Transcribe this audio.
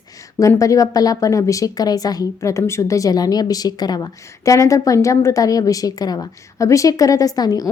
गणपती बाप्पाला आपण अभिषेक करायचा आहे. प्रथम शुद्ध जलाने अभिषेक करावा, त्यानंतर पंचामृताने अभिषेक करावा. अभिषेक करत असताना.